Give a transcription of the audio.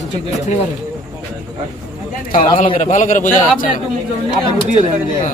ভালো করে বোঝা যাচ্ছে না। আপনি দিয়ে দেন।